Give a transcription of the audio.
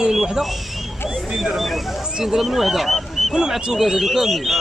الوحدة؟ 60 درهم. 60 درهم الوحدة. كلهم عتوقات هادو كاملين.